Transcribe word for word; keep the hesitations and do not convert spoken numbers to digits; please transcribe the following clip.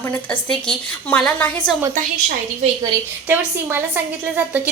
म्हणत असते की मला नाही जमत आहे शायरी वगैरे. त्यावर सीमाला सांगितलं जातं की.